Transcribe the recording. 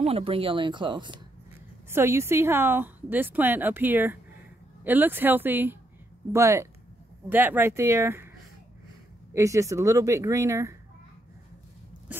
I want to bring y'all in close. So you see how this plant up here, it looks healthy, but that right there is just a little bit greener.